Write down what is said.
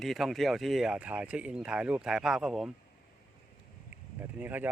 ที่ท่องเที่ยวที่ถ่ายเช็คอินถ่ายรูปถ่ายภาพครับผม แต่ทีนี้เขาจะ